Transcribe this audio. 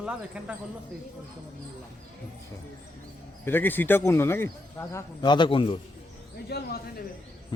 লাভ এখানটা করলো সেই পরিক্রমা লাভ। আচ্ছা, এটা কি সীতাকুণ্ড নাকি? রাধাকুণ্ড। রাধাকুণ্ড। এই জল মাথায় নেবে।